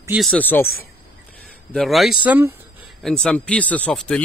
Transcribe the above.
Pieces of the rhizome and some pieces of the